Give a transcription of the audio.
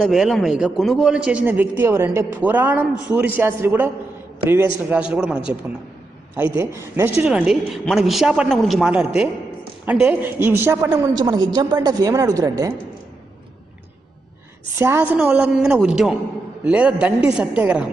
వేలం వేయగా కొనుగోలు చేసిన వ్యక్తి ఎవరంటే పురాణం సూర్యశాస్త్రి కూడా ప్రీవియస్ క్లాస్లో కూడా మనం చెప్పుకున్నాం. అయితే నెక్స్ట్ చూడండి, మన విశాఖపట్నం గురించి మాట్లాడితే అంటే ఈ విశాఖపట్నం గురించి మనకి exam point of ఏమని అడుగుతారంటే శాసన ఉల్లంఘన ఉద్యమం లేదా దండి సత్యాగ్రహం.